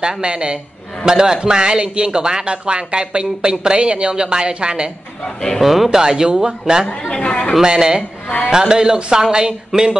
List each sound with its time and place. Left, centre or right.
0.0 s a man's voice: right
5.6 s speech: centre
7.1 s speech: left
7.6 s a man's voice: centre